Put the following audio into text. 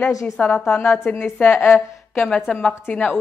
علاج سرطانات النساء. كما تم اقتناء.